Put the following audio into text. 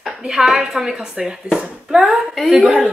De her kan vi kaste rett i søpla. Det går.